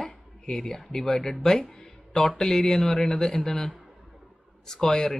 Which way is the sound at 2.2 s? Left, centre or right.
Centre.